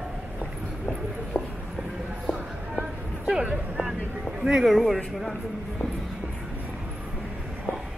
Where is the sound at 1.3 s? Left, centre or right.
Left.